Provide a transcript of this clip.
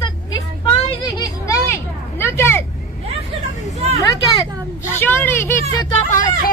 Despising his name. Look at. Look at. Surely he took up our pain.